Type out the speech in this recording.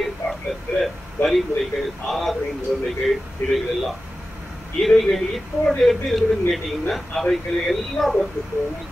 ஏற்பாட்டுல இருக்கிற வழிமுறைகள், ஆராதனை முறைமைகள், இவைகள் எல்லாம். இவைகள் இப்பொழுது எப்படி இருக்குதுன்னு கேட்டீங்கன்னா, அவைகள் எல்லாவற்றுக்கும்.